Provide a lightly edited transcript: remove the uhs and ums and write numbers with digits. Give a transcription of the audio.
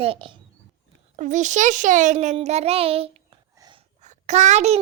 ವಿಶೇಷ ಏನೆಂದರೆ ಕಾಡಿನ.